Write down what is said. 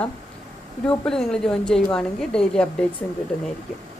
ഗ്രൂപ്പിൽ നിങ്ങൾ ജോയിൻ ചെയ്യുവാണെങ്കിൽ ഡെയിലി അപ്ഡേറ്റ്സും കിട്ടുന്നതായിരിക്കും.